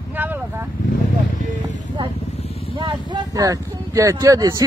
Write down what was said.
Yeah,